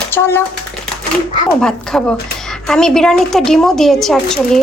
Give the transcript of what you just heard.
চলো ও ভাত খাবো। আমি বিরিয়ানিতে ডিমও দিয়েছি অ্যাকচুয়ালি।